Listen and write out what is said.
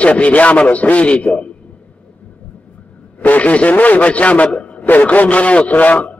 Ci affidiamo allo Spirito, perché se noi facciamo per conto nostro,